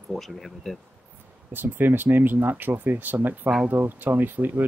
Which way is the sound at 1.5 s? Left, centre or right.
Right.